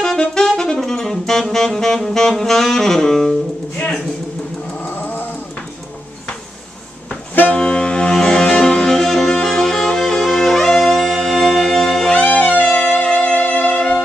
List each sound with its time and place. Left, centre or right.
0.3 s saxophone: centre
4.8 s roaring cats: left
7.5 s saxophone: left
8.1 s music: centre
12.1 s wind instrument: left; by 14.0 s centre